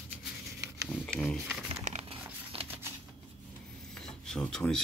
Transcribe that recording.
Okay. So 26.